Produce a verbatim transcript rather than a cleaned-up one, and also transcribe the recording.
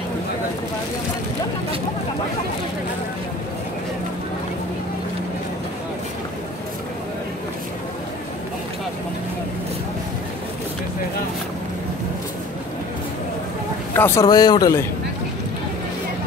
কাউসার ভাই হোটেলে।